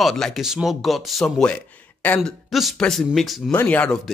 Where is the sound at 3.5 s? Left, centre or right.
Left.